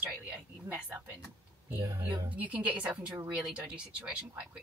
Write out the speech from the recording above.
Australia. You mess up and you can get yourself into a really dodgy situation quite quickly.